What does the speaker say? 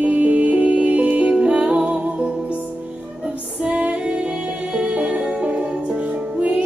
House of sand. We.